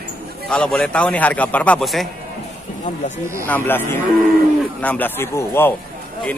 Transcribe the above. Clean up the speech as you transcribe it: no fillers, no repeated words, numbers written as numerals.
Kalau boleh tahu nih harga berapa bos ya? 16.000. 16.000. 16.000. Wow.